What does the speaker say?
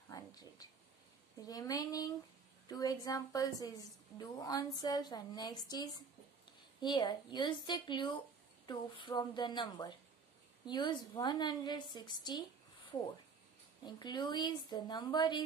100. Remaining two examples is do on self, and next is here use the clue to from the number. Use 164 and clue is the number is.